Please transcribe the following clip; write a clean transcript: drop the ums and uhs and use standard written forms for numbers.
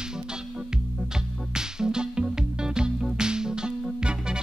(no speech)